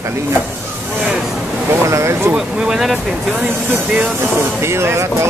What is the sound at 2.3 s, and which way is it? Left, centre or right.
Speech, centre.